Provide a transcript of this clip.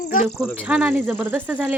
Video खूप छान आणि जबरदस्त झाले.